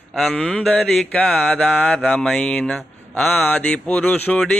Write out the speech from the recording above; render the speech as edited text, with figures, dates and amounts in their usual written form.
అందరికాధారమైన ఆది పురుషుడి.